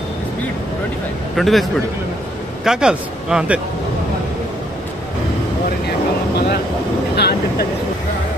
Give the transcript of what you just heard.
Speed 25 speed కాకాస్ అంతే.